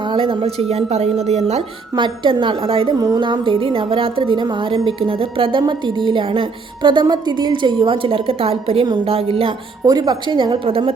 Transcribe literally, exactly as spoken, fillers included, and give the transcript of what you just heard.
നാളെ നമ്മൾ ചെയ്യാൻ പറയുന്നത്. എന്നാൽ മറ്റന്നാൾ, അതായത് മൂന്നാം തീയതി നവരാത്രി ദിനം ആരംഭിക്കുന്നത് പ്രഥമ തിഥിയിലാണ്. പ്രഥമ തിഥിയിൽ ചെയ്യുവാൻ ചിലർക്ക് താല്പര്യം ഉണ്ടാകില്ല. ഒരു പക്ഷേ ഞങ്ങൾ പ്രഥമ